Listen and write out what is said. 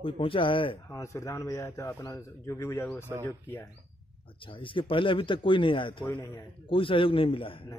कोई पहुंचा है? हाँ, सुरदान भैया तो अपना जो भी हुआ वो सहयोग किया है। अच्छा, इसके पहले अभी तक कोई नहीं आया था? कोई नहीं आया। कोई सहयोग नहीं मिला है? नहीं।